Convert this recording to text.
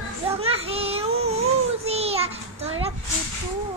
ৰঙা সেউজীয়া তৰা।